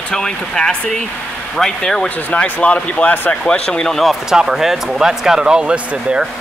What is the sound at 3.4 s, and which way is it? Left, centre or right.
Speech, centre.